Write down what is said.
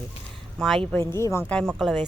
మాగిపోయింది. వంకాయ ముక్కలు.